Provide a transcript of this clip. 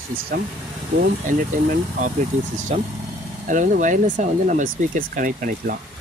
System, home entertainment operating system. அதில் வந்து ஒயர்லெஸ்ஸாக வந்து நம்ம ஸ்பீக்கர்ஸ் கனெக்ட் பண்ணிக்கலாம்.